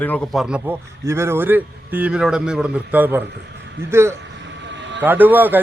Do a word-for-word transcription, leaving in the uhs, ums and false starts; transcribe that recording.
കാര്യങ്ങളൊക്കെ പറഞ്ഞപ്പോൾ ഇവർ ഒരു ടീമിനവിടെ നിന്ന് ഇവിടെ നിർത്താതെ പറഞ്ഞിട്ട് ഇത് കടുവ.